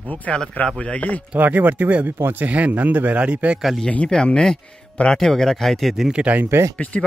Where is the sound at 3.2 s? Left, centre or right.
Right.